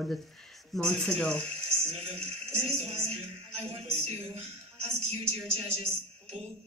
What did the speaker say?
Months ago. That is why I want to ask you, dear judges,